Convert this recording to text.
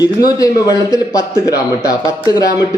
250 വെള്ളത്തിൽ 10 ഗ്രാം ഇട്ടാ, 10 ഗ്രാം ഇട്ട്.